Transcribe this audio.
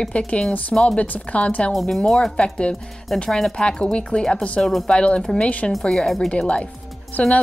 Picking small bits of content will be more effective than trying to pack a weekly episode with vital information for your everyday life. So now